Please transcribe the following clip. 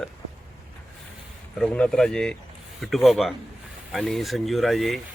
रघुनाथराजे विठूबाबा आणि संजीवराजे.